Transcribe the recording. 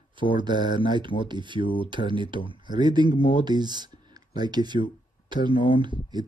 for the night mode if you turn it on. Reading mode is like if you turn on, it